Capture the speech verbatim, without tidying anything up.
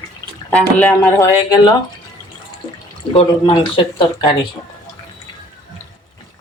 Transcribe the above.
তাহলে আমার হয়ে গেল গরুর মাংসের তরকারি।